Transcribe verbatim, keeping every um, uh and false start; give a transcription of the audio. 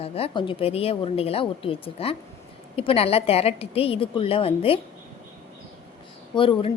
கொஞ்சம் பெரிய உருண்டைகளாக உருட்டி வச்சுருக்கேன். இப்போ நல்லா திரட்டிட்டு இதுக்குள்ளே வந்து ஒரு உருண்டை.